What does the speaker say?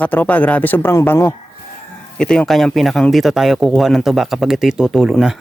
Katropa, grabe, sobrang bango. Ito yung kanyang pinakang dito tayo kukuha ng tuba kapag ito'y tutulo na.